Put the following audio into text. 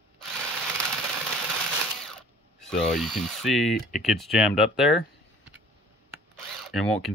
So you can see it gets jammed up there and won't